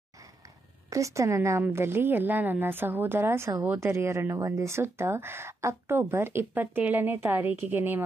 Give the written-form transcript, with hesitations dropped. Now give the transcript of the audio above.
ಕ್ರಿಸ್ತನ ನಾಮದಲ್ಲಿ ಎಲ್ಲ ನನ್ನ ಸಹೋದರ ಸಹೋದರಿಯರನ್ನು ವಂದಿಸುತ್ತಾ ಅಕ್ಟೋಬರ್ 27ನೇ ತಾರೀಕಿಗೆ ನೇಮಕ.